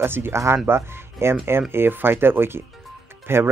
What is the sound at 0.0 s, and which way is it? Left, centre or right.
Speech, right.